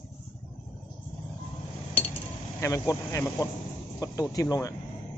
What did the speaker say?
ให้มันกดตูดทิ่มลงอ่ะ